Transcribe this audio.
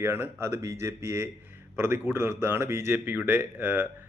അത് BJPയെ പ്രതിക്കൂട്ടിൽ നിർത്തുകയാണ്. BJPയുടെ.